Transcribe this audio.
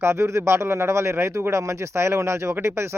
అభివృద్ధి బాటలో నడవాలి, రైతు కూడా మంచి స్థాయిలో ఉండాలి. 1-10.